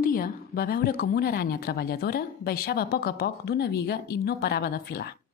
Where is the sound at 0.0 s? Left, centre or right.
Left.